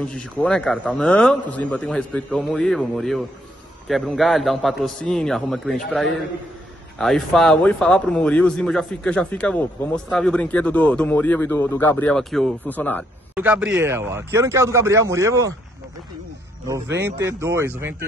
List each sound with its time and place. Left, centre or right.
0.0 s speech: centre
13.3 s speech: centre
16.6 s speech: centre